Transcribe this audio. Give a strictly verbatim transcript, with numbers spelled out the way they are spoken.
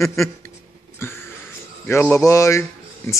يلا bye.